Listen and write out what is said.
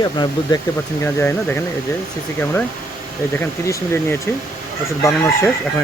আপনারা দেখতে পাচ্ছেন কিনা যায় না। দেখেন এই যে সিসি ক্যামেরায়, এই দেখেন 30 মিলি নিয়েছি, ওষুধ বানানো শেষ। এখন।